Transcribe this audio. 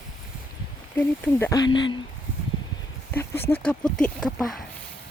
Ganitong daanan. Tapos nakaputi ka pa.